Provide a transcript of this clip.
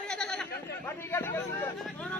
ठीक है, ठीक है।